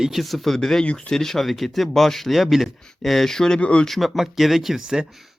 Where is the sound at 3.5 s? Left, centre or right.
Left.